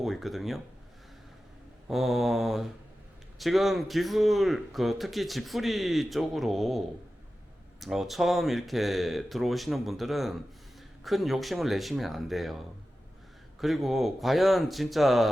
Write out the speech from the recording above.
있거든요. 지금 기술, 특히 지푸리 쪽으로 처음 이렇게 들어오시는 분들은 큰 욕심을 내시면 안 돼요. 그리고 과연 진짜